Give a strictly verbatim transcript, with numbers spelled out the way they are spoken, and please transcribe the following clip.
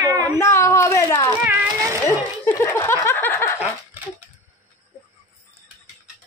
না, হবে না।